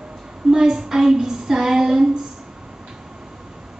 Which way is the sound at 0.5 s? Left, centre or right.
Centre.